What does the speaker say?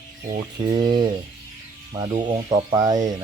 โอเค มาดูองค์ต่อไป